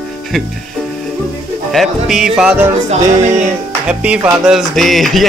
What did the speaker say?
Happy Father's Day, happy Father's Day. ये।